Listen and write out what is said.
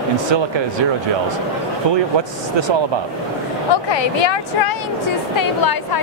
In silica xerogels. Fulya, what's this all about? Okay, we are trying to stabilize